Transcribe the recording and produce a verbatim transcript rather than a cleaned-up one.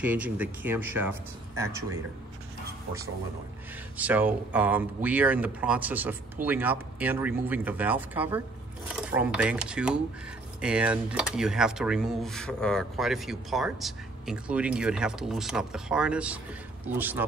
Changing the camshaft actuator or solenoid. So um, we are in the process of pulling up and removing the valve cover from bank two, and you have to remove uh, quite a few parts, including you would have to loosen up the harness, loosen up